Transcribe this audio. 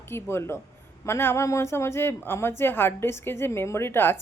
কী বললো, মানে আমার মনে হচ্ছে আমার যে হার্ড ডিস্কে যে মেমোরিটা আছে।